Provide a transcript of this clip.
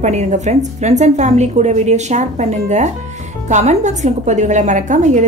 பண்ணிடுங்க friends. Friends and family கூட video share பண்ணுங்கள். கமெண்ட் பாக்ஸில் உங்கள் பதிவுகளை மறக்காமல் எழு.